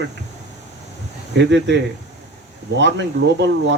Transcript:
ఏదైతే warming, global.